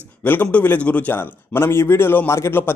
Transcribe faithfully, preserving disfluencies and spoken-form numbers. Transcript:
Welcome to Village Guru channel. మనం ఈ వీడియోలో మార్కెట్లో.